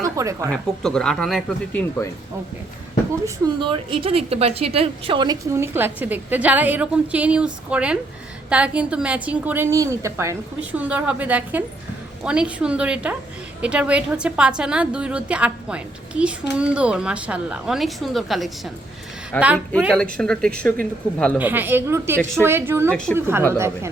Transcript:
করে করা। হ্যাঁ, পোক্ত করে 8 আনা 1 রতি 3 পয়েন্ট। ওকে, খুবই সুন্দর। এটা দেখতে পাচ্ছি, এটা হচ্ছে অনেক ইউনিক লাগছে দেখতে। যারা এরকম চেন ইউজ করেন তারা কিন্তু ম্যাচিং করে নিয়ে নিতে পারেন, খুবই সুন্দর হবে। দেখেন অনেক সুন্দর এটা। এটার ওয়েট হচ্ছে 5 আনা 2 রতি 8 পয়েন্ট। কি সুন্দর, মাশাআল্লাহ, অনেক সুন্দর কালেকশন। আর এই কালেকশনটা টেকসই কিন্তু খুব ভালো হবে। হ্যাঁ, এগুলো টেকসইয়ের জন্য খুবই ভালো। দেখেন।